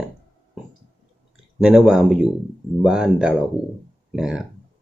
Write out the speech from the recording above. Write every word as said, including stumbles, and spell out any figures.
ในนวางไปอยู่บ้านดาวราหูนะครับ